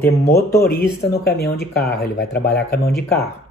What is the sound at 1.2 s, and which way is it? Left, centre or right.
Speech, left.